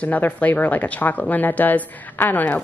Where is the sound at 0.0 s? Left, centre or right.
Centre.